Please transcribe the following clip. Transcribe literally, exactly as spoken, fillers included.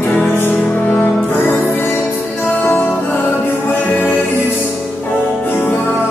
Because you are perfect in all of your ways. You are.